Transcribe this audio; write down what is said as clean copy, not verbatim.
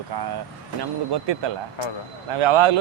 ನಮ್ದು ಗೊತ್ತಿತ್ತಲ್ಲ. ನಾವು ಯಾವಾಗಲೂ.